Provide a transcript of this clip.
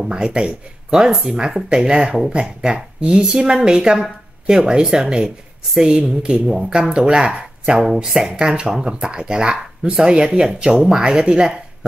買地。嗰陣時買幅地咧好平嘅，2000蚊美金，即係圍上嚟四五件黃金到啦，就成間廠咁大㗎啦。咁所以有啲人早買嗰啲咧。